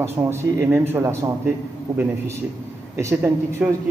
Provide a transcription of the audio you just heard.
Fason osi, e mem so lasante pou benefisie. E se enn kiksoz ki